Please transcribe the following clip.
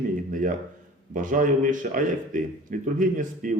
Мій, не я бажаю лише, а як ти. Літургійні спів.